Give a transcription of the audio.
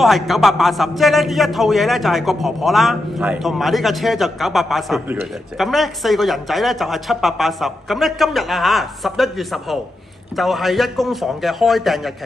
係980，即係咧呢一套嘢咧就係個婆婆啦，同埋呢架車就980。呢個就係咁咧四個人仔咧就係780。咁咧今日啊嚇，11月10號就係一工房嘅開訂日期。